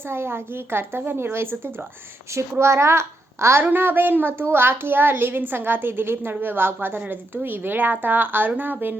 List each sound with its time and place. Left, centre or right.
0.1 s a woman's voice: right
3.6 s a woman's voice: right